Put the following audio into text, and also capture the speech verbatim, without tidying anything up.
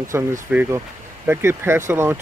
On this vehicle that get passed along.